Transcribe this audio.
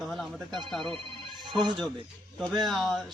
তাহলে আমাদের কাজটা আরো সহজ হবে। তবে।